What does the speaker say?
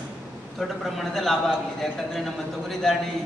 ದೊಡ್ಡ ಪ್ರಮಾಣದ ಲಾಭ ಆಗಲಿದೆ. ಯಾಕಂದರೆ ನಮ್ಮ ತೊಗರಿ ಧಾರಣೆ.